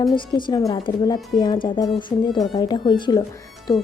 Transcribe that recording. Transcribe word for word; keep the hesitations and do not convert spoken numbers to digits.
নিরামিষ খেয়েছিলাম, রাতের বেলা পেঁয়াজ আদা রসুন দিয়ে তরকারিটা হয়েছিল। তো।